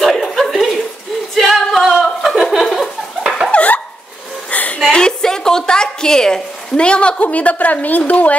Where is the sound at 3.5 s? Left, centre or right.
Left.